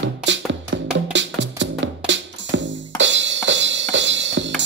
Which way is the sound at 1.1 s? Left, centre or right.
Right.